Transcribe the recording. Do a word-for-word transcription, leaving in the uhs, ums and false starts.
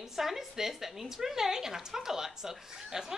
Sign is this. That means Renee, and I talk a lot, so that's why.